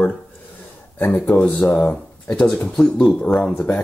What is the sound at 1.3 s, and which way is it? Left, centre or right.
Speech, left.